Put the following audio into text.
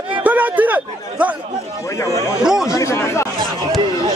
Penalty! Rouge.